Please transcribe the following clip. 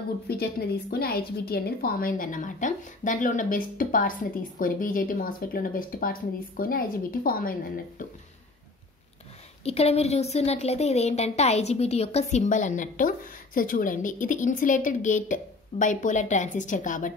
Good ఫీచర్స్ని తీసుకొని IGBT అనేది form అయిందన్నమాట. దాంట్లో ఉన్న బెస్ట్ పార్ట్స్ని తీసుకొని, బీజేటీ మాస్ఫెట్లో ఉన్న బెస్ట్ పార్ట్స్ని తీసుకొని ఐజీబీటీ ఫామ్ అయింది అన్నట్టు. ఇక్కడ మీరు చూస్తున్నట్లయితే ఇది ఏంటంటే ఐజీబీటీ యొక్క సింబల్ అన్నట్టు. సో చూడండి, ఇది insulated gate bipolar transistor కాబట్టి.